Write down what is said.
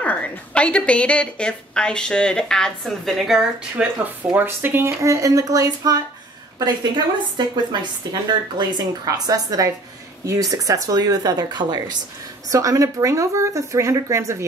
I debated if I should add some vinegar to it before sticking it in the glaze pot, but I think I want to stick with my standard glazing process that I've used successfully with other colors. So I'm going to bring over the 300 grams of